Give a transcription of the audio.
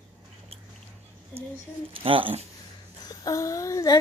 It isn't? Uh-uh.